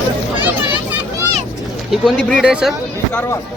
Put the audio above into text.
ही कोणती ब्रीड आहे सर?